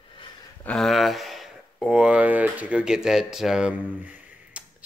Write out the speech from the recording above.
Or to go get that.